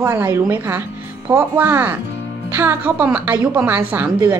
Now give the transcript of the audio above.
ราะอะไรรู้ไหมคะ เพราะว่า ถ้าเขาอายุประมาณ 3 เดือน